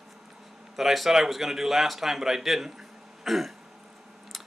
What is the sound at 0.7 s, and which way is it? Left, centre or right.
Speech, centre.